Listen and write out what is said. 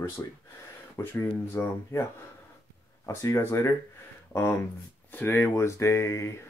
Sleep, which means, yeah, I'll see you guys later. Today was day